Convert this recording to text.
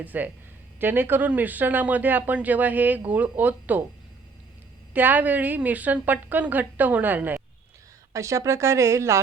आहे, जेणेकरून मिश्रणामध्ये आपण जेव्हा हे गूळ ओततो त्यावेळी मिश्रण पटकन घट्ट होणार नाही. अशा प्रकारे.